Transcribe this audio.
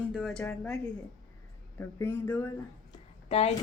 દોવા જવાનું બાકી છે, તો ભીં દોવાના ટાઈટ.